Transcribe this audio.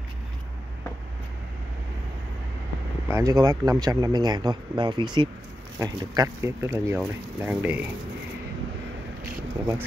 Bán cho các bác 550.000 thôi, bao phí ship. Này, được cắt rất là nhiều này, đang để các bác.